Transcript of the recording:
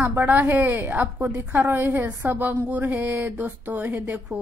बड़ा है, आपको दिखा रहे हैं, सब अंगूर है दोस्तों, ये देखो।